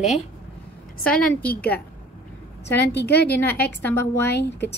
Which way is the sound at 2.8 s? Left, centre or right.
Left.